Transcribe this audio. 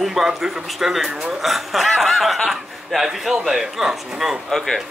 Bumba, dikke bestelling, jongen. Ja, heb je geld bij je? Ja, sowieso. Oké.